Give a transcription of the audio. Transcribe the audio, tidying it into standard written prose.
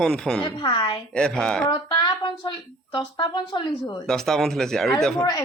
Phone. এ ভাই। এ ভাই। 11টা 45, 10টা 45 হ'ল। 10টা 45 আৰু এতিয়া মোৰ।